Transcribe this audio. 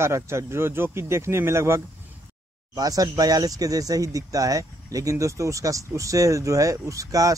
रक्षक जो कि देखने में लगभग 62-42 के जैसा ही दिखता है, लेकिन दोस्तों उससे जो है उसका।